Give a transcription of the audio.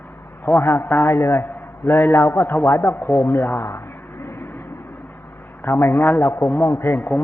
คอหักตายเลยเราก็ถวายบังคมลา ถ้าไม่งั้นเราคงม่องเท่งคง